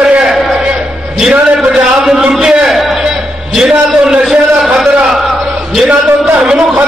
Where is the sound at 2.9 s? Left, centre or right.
Centre.